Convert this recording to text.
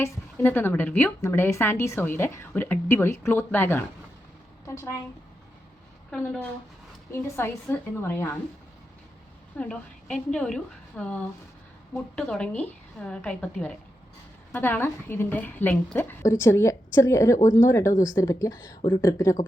ഇന്നത്തെ നമ്മുടെ റിവ്യൂ നമ്മുടെ സാൻഡി സോയുടെ ഒരു അടിപൊളി ക്ലോത്ത് ബാഗാണ്. കാണുന്നുണ്ടോ? ഇതിന്റെ സൈസ് എന്ന് പറയാൻ കണ്ടോ, എന്റെ ഒരു മുട്ട് തുടങ്ങി കൈപ്പത്തി വരെ, അതാണ് ഇതിന്റെ ലെങ്ത്ത്. ഒരു ചെറിയ ചെറിയ ഒരു ഒന്നോ രണ്ടോ ദിവസത്തിന് പറ്റിയ ഒരു ട്രിപ്പിനൊക്കെ.